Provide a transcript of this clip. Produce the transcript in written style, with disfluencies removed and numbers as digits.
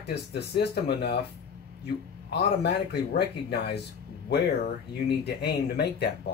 Practice the system enough, you automatically recognize where you need to aim to make that ball.